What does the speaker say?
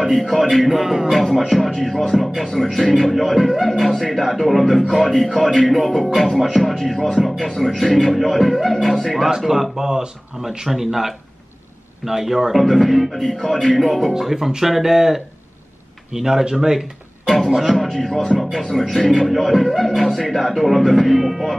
Cardi, you know I put car for my charges, Ross not boss, I'm a train, not yardie. Can't say that I don't love the Cardi, Cardi, you know I put car for my charges, Ross not boss, I'm a train, not yardie. Can't say that I don't boss, I'm a Trini, not yardie. Love the Cardi, Cardi, you know I put So he from Trinidad, he not a Jamaican. Car for my charges, Ross not boss, I'm a train, not yardie. Can't say that I don't love the fame of.